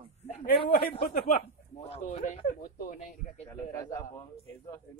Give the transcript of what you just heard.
Airway pun terbang. Motor naik dekat kereta. Kalau salah pun exhaust.